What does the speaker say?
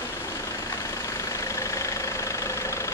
(no speech)